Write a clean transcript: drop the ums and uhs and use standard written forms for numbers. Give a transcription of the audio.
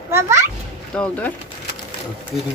Baba. Doldur. Aferin.